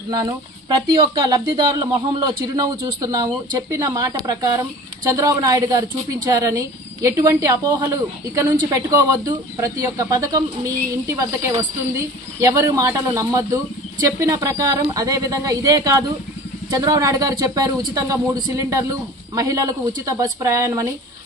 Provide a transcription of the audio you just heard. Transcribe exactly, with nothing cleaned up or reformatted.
ప్రతి ఒక్క లబ్ధిదారుల మొహంలో చిరునవ్వు చూస్తున్నాము. చెప్పిన మాట ప్రకారం చంద్రబాబు నాయుడు గారు చూపించారని ఎటువంటి అపోహలు ఇక నుంచి పెట్టుకోవద్దు. ప్రతి ఒక్క పథకం మీ ఇంటి వద్దకే వస్తుంది. ఎవరు మాటలు నమ్మొద్దు. చెప్పిన ప్రకారం అదేవిధంగా ఇదే కాదు, చంద్రబాబు నాయుడు గారు చెప్పారు ఉచితంగా మూడు సిలిండర్లు, మహిళలకు ఉచిత బస్సు ప్రయాణం అని.